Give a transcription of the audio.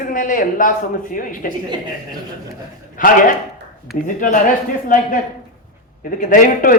ಮೇಲೆ ಎಲ್ಲ ಸಮಸ್ಯೆಯು ಇಷ್ಟೇ. ಹಾಗೆ digital arrest is like that. ಇದಕ್ಕೆ ದಯವಿಟ್ಟು.